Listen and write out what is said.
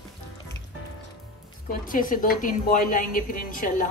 इसको अच्छे से 2-3 बॉयल आएंगे, फिर इंशाल्लाह।